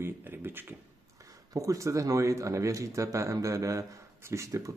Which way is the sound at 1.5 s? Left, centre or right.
Right.